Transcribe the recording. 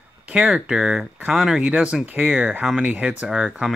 Character, Connor, he doesn't care how many hits are coming.